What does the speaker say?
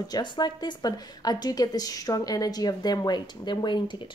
Just like this, but I do get this strong energy of them waiting to get to